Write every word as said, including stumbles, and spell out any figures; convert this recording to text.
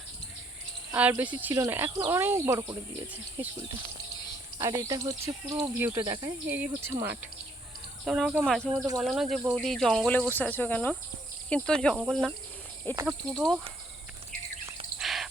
আর বেশি ছিল না, এখন অনেক বড় করে দিয়েছে স্কুলটা। আর এটা হচ্ছে পুরো ভিউটা দেখায়, এই হচ্ছে মাঠ। তোমরা আমাকে মাঝে মধ্যে বলো না যে বৌদি জঙ্গলে বসে আছো কেন, কিন্তু জঙ্গল না, এটা পুরো।